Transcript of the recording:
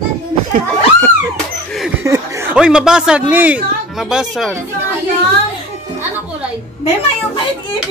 Uy, mabasag ni! Mabasag. Ano kulay? May mayo kahit.